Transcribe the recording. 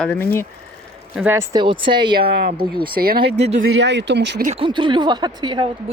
Але мені вести оце я боюся. Я навіть не довіряю тому, що буде контролювати. Я от.